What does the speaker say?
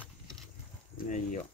Meglio.